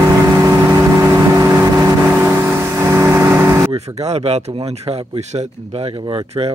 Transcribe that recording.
We forgot about the one trap we set in back of our trail.